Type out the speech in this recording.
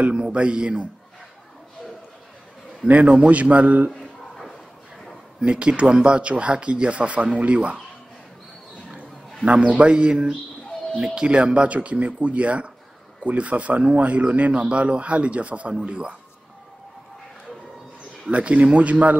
Almubayyinu. Neno mujmal ni kitu ambacho hakijafafanuliwa, na mubayyin ni kile ambacho kimekuja kulifafanua hilo neno ambalo halijafafanuliwa. Lakini mujmal.